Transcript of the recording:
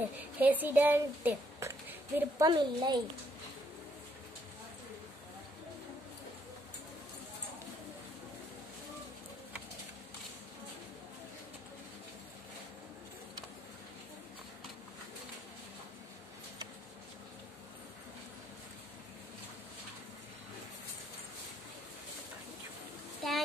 Hesitant விருப்பம் இல்லை.